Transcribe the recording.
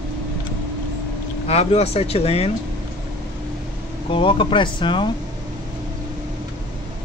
Abre o acetileno, coloca pressão.